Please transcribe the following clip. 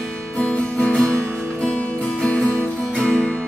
(no speech)